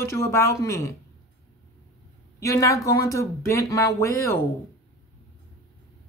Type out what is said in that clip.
You about me. You're not going to bend my will.